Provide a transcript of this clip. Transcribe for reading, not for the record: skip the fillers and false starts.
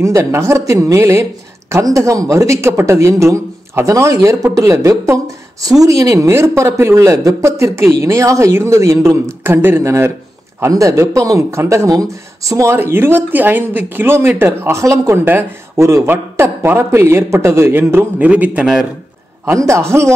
இந்த நகரத்தின் மேலே கந்தகம் வருவிக்கப்பட்டது என்றும் அதனால் ஏற்பட்டுள்ள வெப்பம் சூரியனின் மேற்பரப்பில் உள்ள வெப்பத்திற்கு இணையாக இருந்தது என்றும் கண்டறிந்தனர். அந்த வெப்பமும் கந்தகமும் சுமார் 25 கிலோமீட்டர் அகலம் கொண்ட ஒரு வட்ட பரப்பில் ஏற்பட்டது என்றும் நிரூபித்தனர். அந்த அகழ்வா